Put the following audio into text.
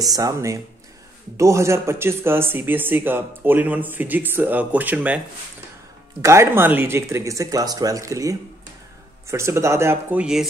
सामने 2025 का सीबीएसई का all in one physics question bank guide मान लीजिए एक तरीके से क्लास 12th के लिए। फिर से बता दें आपको, ये